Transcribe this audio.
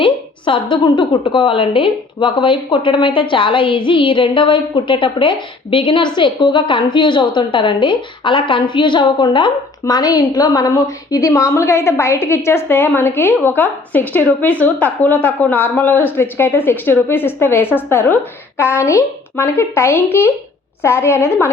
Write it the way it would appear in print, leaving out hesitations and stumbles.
సర్దుకుంటూ కుట్టుకోవాలండి. ఒకవైపు కుట్టడం అయితే చాలా ఈజీ. ఈ రెండో వైపు కుట్టేటప్పుడే బిగినర్స్ ఎక్కువగా కన్ఫ్యూజ్ అవుతుంటారండి. అలా కన్ఫ్యూజ్ అవ్వకుండా మన ఇంట్లో మనము ఇది మామూలుగా అయితే బయటకి ఇచ్చేస్తే మనకి ఒక 60 రూపీస్ తక్కువలో తక్కువ, నార్మల్ స్టిచ్కి అయితే 60 రూపీస్ ఇస్తే వేసేస్తారు. కానీ మనకి టైంకి శారీ అనేది మనకి.